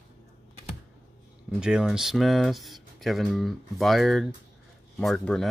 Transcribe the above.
Jalen Smith, Kevin Byard, Mark Burnett.